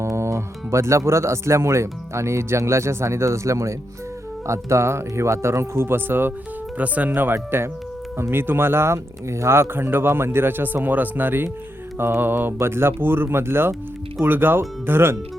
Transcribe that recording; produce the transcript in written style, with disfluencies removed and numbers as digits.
बदलापुरात असल्यामुळे आणि जंगलाच्या सानिध्यात असल्यामुळे आत्ता हे वातावरण खूप असं प्रसन्न वाटतंय. मी तुम्हाला ह्या खंडोबा मंदिराच्या समोर असणारी बदलापूरमधलं कुळगाव धरण.